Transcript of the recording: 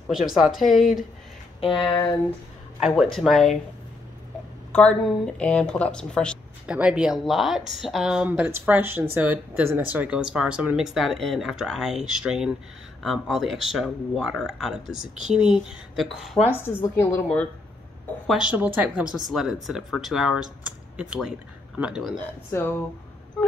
Which I've sauteed, and I went to my garden and pulled up some fresh. That might be a lot, but it's fresh, and so it doesn't necessarily go as far. So I'm going to mix that in after I strain all the extra water out of the zucchini. The crust is looking a little more questionable. Technically, I'm supposed to let it sit up for 2 hours. It's late. I'm not doing that. So I'm